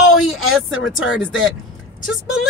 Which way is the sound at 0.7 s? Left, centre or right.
Left.